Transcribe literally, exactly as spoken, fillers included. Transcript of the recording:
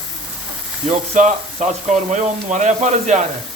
Yoksa saç kavurmayı on numara yaparız yani.